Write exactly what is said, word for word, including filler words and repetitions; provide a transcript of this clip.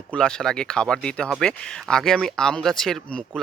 মুকুল আসার আগে খাবার দিতে হবে। আগে আমি আম গাছের মুকুল।